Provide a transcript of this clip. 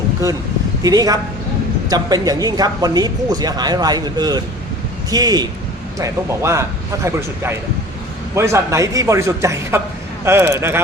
งขึ้น ทีนี้ครับ จำเป็นอย่างยิ่งครับ วันนี้ผู้เสียหายรายอื่น ๆ ที่แหมต้องบอกว่าถ้าใครบริสุทธิ์ใจนะ บริษัทไหนที่บริสุทธิ์ใจครับ นะครับ